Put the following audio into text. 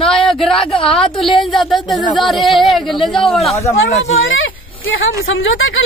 आया ग्राहक हाथ लेन जा 10-10 हजार एक ले जाओ वाला। और वो बोल रहे कि हम समझौता कर।